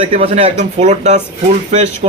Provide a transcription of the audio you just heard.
দেখতে পাচ্ছেন একদম floor touch, full fresh.